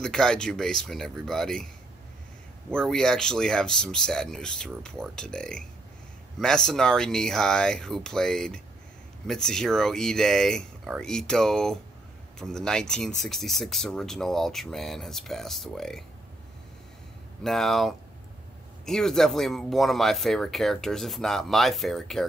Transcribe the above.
The Kaiju Basement, everybody, where we actually have some sad news to report today. Masanari Nihei, who played Mitsuhiro Ide, or Ito, from the 1966 original Ultraman, has passed away. Now, he was definitely one of my favorite characters, if not my favorite character.